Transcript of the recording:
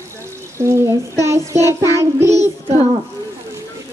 Wy jesteście tak blisko.